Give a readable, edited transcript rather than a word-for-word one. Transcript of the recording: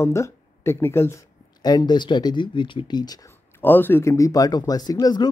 The technicals and the strategies which we teach. Also, you can be part of my signals group.